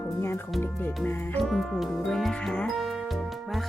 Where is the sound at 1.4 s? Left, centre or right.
Centre.